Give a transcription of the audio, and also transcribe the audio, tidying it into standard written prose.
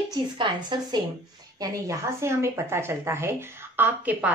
चीज का answer same, यानी यहां से हमें पता चलता है आपके पास।